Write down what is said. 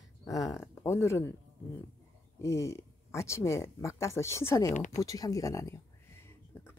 오늘은 이 아침에 막 따서 신선해요. 부추 향기가 나네요.